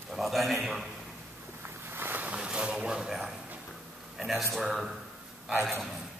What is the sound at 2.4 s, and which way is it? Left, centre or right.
A man's voice, centre.